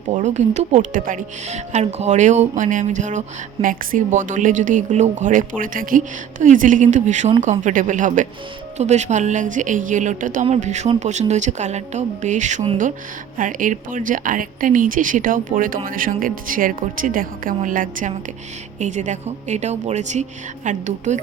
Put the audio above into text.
পরও কিন্তু পরতে পারি। আর ঘরেও মানে আমি ধরো ম্যাক্সির বদলে যদি এগুলো ঘরে পরে থাকি তো ইজিলি কিন্তু ভীষণ কমফোর্টেবল হবে। তো বেশ ভালো লাগছে এই ইয়েলোটা, তো আমার ভীষণ পছন্দ হয়েছে, কালারটাও বেশ সুন্দর। আর এরপর যে আরেকটা নিয়েছি সেটাও পরে তোমাদের সঙ্গে শেয়ার করছি, দেখো কেমন লাগছে আমাকে। এই যে দেখো এটাও পরেছি, আর দুটোই।